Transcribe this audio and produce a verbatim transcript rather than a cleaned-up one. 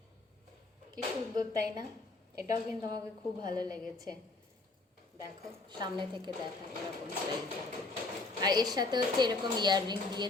কি সুন্দর, তাই না? এটাও কিন্তু আমাকে খুব ভালো লেগেছে। দেখো, সামনে থেকে দেখা, এরকম স্টাইল থাকবে। আর এর সাথে হচ্ছে এরকম ইয়াররিং দিয়ে।